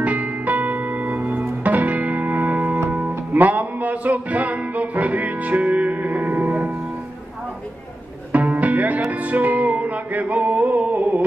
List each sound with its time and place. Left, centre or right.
0.0 s music: right
8.3 s music: right